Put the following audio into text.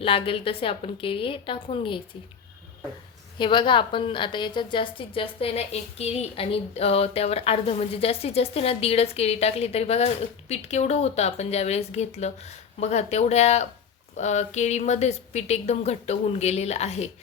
लागेल तसे आपण केळी टाकून घ्यायची. हे बघा, आपण आता याच्यात जास्तीत जास्त आहे ना एक केळी आणि त्यावर अर्ध, म्हणजे जास्तीत जास्त ना दीडच केळी टाकली तरी बघा पीठ केवढं होतं आपण ज्यावेळेस घेतलं. बघा, तेवढ्या केळीमध्येच पीठ एकदम घट्ट होऊन गेलेलं आहे.